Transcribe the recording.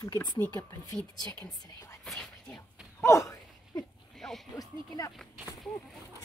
We could sneak up and feed the chickens today. Let's see if we do. Oh! No, no sneaking up. Ooh.